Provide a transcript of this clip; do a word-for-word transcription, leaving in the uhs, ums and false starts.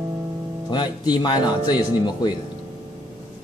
同样 D minor，这也是你们会的。